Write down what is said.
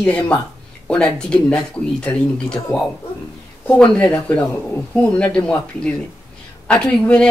Hema ona ndingĩnina thikũ 2 itarĩ inũkĩte kwao. Koguo ndĩrenda kwĩra Uhuru na ndĩmwapirĩre atũiguĩre.